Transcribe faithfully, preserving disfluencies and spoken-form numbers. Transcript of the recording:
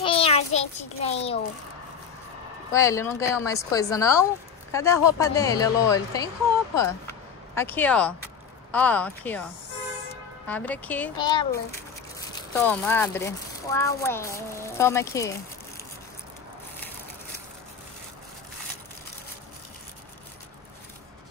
Quem a gente ganhou? Ué, ele não ganhou mais coisa, não? Cadê a roupa dele, Elô? Ele tem roupa. Aqui, ó. Ó, aqui, ó. Abre aqui. Pela. Toma, abre. Qual é? Toma aqui.